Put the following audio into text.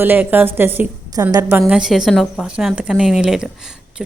ఏకాదశి సందర్భంగా చేసిన ఉపవాసం అంతకన్నా ఏమీ లేదు.